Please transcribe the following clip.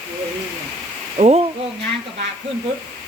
โอ้ ก็งานกระบะขึ้นปุ๊บ